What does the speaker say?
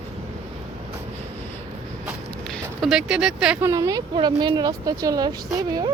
তো দেখতে দেখতে এখন আমি পুরো মেন রাস্তায় চলে আসছি।